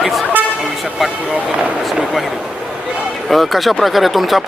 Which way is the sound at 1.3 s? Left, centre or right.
Right.